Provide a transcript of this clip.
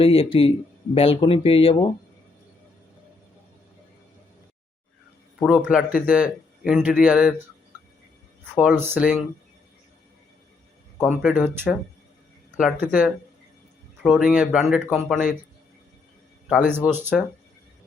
একটি ব্যালকনি পেয়ে যাব। পুরো ফ্ল্যাটটিতে ইন্টেরিয়ারের ফল সিলিং কমপ্লিট হচ্ছে। ফ্ল্যাটটিতে ফ্লোরিংয়ে ব্র্যান্ডেড কোম্পানির টাইলস বসছে।